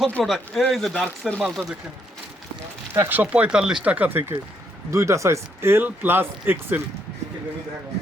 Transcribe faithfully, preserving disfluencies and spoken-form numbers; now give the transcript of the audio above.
Product. এই যে ডার্কসের মালটা দেখেন, একশো পঁয়তাল্লিশ টাকা থেকে দুইটা size, L plus XL.